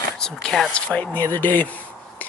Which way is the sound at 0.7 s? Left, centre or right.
Centre.